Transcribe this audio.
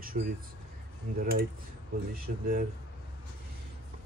Sure it's in the right position there.